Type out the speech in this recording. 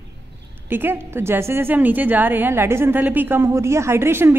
ठीक है, तो जैसे जैसे हम नीचे जा रहे हैं लैटिस एंथैल्पी कम हो रही है, हाइड्रेशन भी।